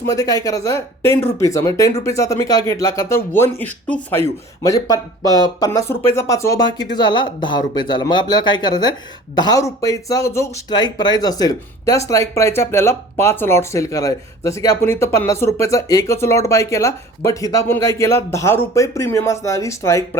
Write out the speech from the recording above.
मध्ये काय करायचं आहे? 10 रुपीचा, म्हणजे 10 रुपीचा आता मी का घेतला का तर 1:5, म्हणजे 50 रुपयाचा पाचवा भाग किती झाला? 10 रुपये झाला. मग आपल्याला काय करायचं आहे? 10 रुपयेचा जो स्ट्राईक प्राईस असेल, त्या स्ट्राईक प्राईसचे आपल्याला पाच लॉट सेल करायचे. जसं की आपण इथं 50 रुपयाचा एकच लॉट बाय केला, बट इथं आपण काय केला? 10 रुपये प्रीमियम असणारी स्ट्राईक.